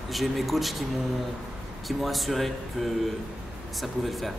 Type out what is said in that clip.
J'ai mes coachs qui m'ont assuré que ça pouvait le faire.